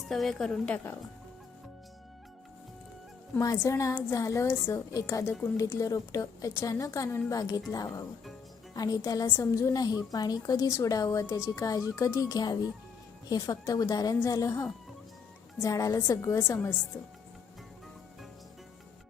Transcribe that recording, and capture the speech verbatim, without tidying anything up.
वास्तव्य करून टाकावं. माझं ना झालं असं, एखादं कुंडीतलं रोपटं अचानक आणून बागेत लावावं आणि त्याला समजूनही पाणी कधी सोडावं, त्याची काळजी कधी घ्यावी. हे फक्त उदाहरण झालं हं. झाडाला सगळं समजतं.